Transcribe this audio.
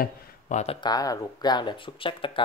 Và tất cả là ruột gan đẹp xuất sắc tất cả.